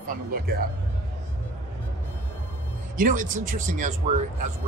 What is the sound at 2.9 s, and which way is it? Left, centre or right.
Speech, right.